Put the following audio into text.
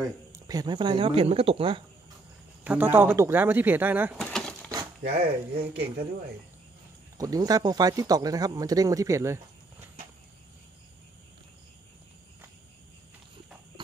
เพจไม่เป็นไรนะครับเพจไม่กระตุกนะ ถ้าต่อกระตุกย้ายมาที่เพจได้นะ เดี๋ยวเก่งซะด้วย กดลิงก์ใต้โปรไฟล์ TikTok เลยนะครับ มันจะเด้งมาที่เพจเลย